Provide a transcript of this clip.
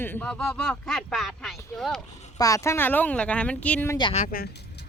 บ่ บ่ บ่ คร้านปาดให้อยู่ ปาดทางหน้าลงแล้วก็ให้มันกิน มันอยากนะ